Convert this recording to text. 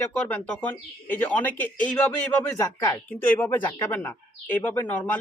করবেন তখন এই যে অনেকে এইভাবে এইভাবে ঝাক্কায়, কিন্তু এইভাবে ঝাক্কাবেন না, এইভাবে নর্মালি।